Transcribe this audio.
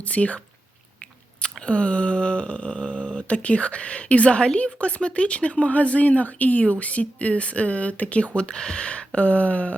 Цих таких і взагалі в косметичних магазинах, і у всі таких от.